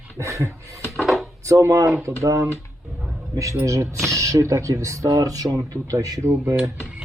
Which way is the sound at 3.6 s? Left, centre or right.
Right.